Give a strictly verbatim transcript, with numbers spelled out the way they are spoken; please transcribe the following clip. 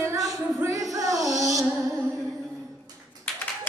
Like a river.